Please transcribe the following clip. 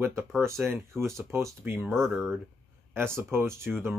With the person who is supposed to be murdered as opposed to the